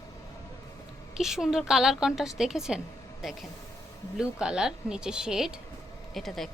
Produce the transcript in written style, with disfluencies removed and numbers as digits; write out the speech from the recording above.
কি সুন্দর colour contrast দেখেছেন? দেখেন ব্লু কালার, নিচে শেড, এটা দেখেন।